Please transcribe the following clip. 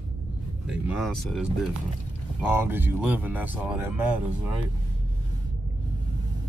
They mindset is different. Long as you living, that's all that matters, right?